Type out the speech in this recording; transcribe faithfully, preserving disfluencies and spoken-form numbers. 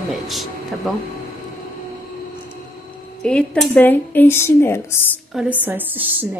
Med, tá bom? E também em chinelos. Olha só esse chinelo.